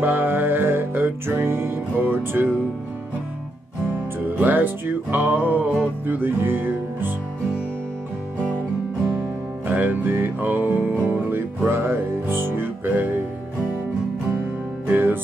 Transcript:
Buy a dream or two to last you all through the years, and the only price you pay is